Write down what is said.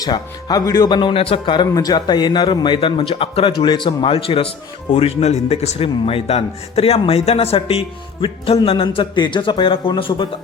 हा व्हिडिओ बनवण्याचं कारण म्हणजे आता येणारं मैदान म्हणजे 11 जुलैचं माळशिरस ओरिजिनल हिंदकेसरी मैदान. तर या मैदानासाठी विठ्ठल नानांचा तेजाचा पैरा कोणासोबत?